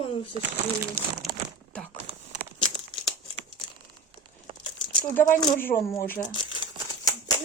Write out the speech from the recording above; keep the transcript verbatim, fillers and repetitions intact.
Воно все щільно. Так. То давай ножом, може.